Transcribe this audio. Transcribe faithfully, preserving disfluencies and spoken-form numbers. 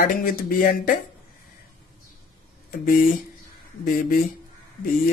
Starting with B అంటే B, BB, BA.